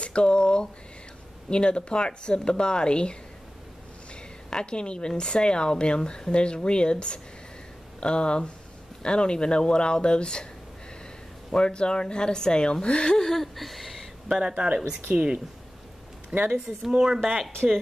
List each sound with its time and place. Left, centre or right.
0.0 s a sound: left
1.5 s a woman's voice: left
11.5 s speech: left
13.3 s a sound: centre
14.4 s speech: right
16.9 s speech: centre